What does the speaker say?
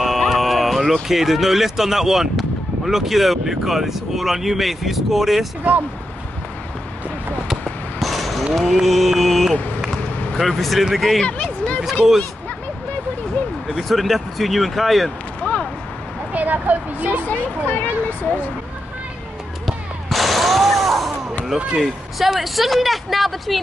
Oh, unlucky. There's no lift on that one. Unlucky though. Luca, it's all on you, mate. If you score this. Oh, Kofi's still in the game. That means If he scores, That means nobody wins. It'll be sudden death between you and Kyan. Oh. Okay, now Kofi, you So say Kyan misses. Oh. Unlucky. So it's sudden death now between